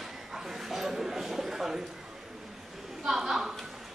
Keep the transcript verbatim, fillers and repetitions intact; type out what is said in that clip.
बाबा.